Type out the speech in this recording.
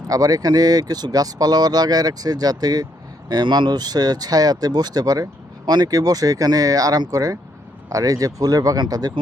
আবার এখানে কিছু গাছপালাও লাগায় রাখছে যাতে মানুষ ছায়াতে বসতে পারে। অনেকে বসে এখানে আরাম করে। আর এই যে ফুলের বাগানটা দেখুন।